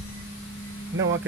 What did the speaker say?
なわけ。